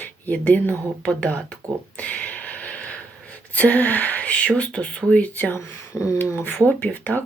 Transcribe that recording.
єдиного податку. Це що стосується ФОПів, так.